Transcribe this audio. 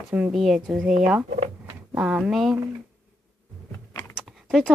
준비해 주세요. 다음에.